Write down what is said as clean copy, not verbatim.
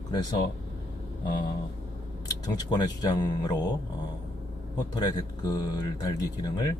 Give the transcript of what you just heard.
그래서 정치권의 주장으로 포털의 댓글 달기 기능을